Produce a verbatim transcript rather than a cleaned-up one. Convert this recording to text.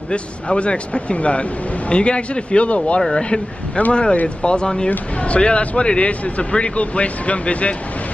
This, I wasn't expecting that. And you can actually feel the water, right? Emma, like it falls on you. So yeah, that's what it is. It's a pretty cool place to come visit.